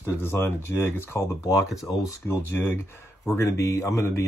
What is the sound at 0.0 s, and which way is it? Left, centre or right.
Speech, left.